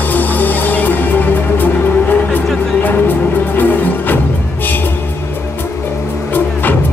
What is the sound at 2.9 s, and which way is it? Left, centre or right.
Music, left.